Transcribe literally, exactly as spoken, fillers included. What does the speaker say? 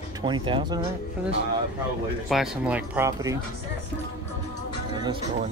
twenty thousand, right, for this? Uh, probably. Buy some like property. And let's go in.